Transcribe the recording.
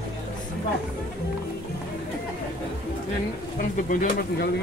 Yang terus bondian pas tinggal.